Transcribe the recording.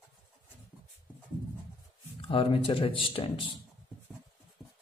Armature resistance.